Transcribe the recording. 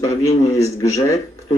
Zbawienia jest grzech, który